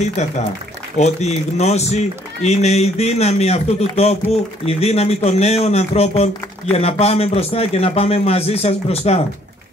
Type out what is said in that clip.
Ότι η γνώση είναι η δύναμη αυτού του τόπου, η δύναμη των νέων ανθρώπων για να πάμε μπροστά και να πάμε μαζί σας μπροστά.